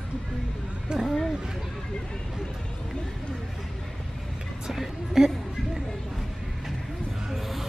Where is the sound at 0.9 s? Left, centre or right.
Right.